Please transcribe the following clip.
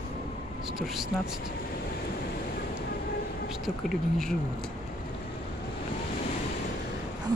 116. Столько люди не живут.